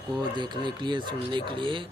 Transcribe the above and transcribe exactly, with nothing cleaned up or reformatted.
को देखने के लिए, सुनने के लिए।